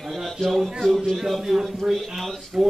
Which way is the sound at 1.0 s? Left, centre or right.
Centre.